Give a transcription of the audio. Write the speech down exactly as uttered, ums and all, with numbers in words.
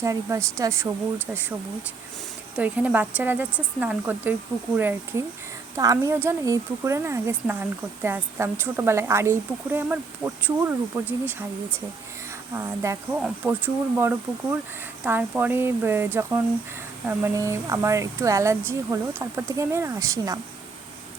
চারিপাশটা সবুজ আর সবুজ। তো এখানে বাচ্চারা যাচ্ছে স্নান করতে ওই পুকুরে আর কি। তো আমিও জানো এই পুকুরে না আগে স্নান করতে আসতাম ছোটোবেলায়। আর এই পুকুরে আমার প্রচুর রূপোর জিনিস হারিয়েছে। দেখো প্রচুর বড় পুকুর। তারপরে যখন মানে আমার একটু অ্যালার্জি হলো, তারপর থেকে আমি আর আসি না।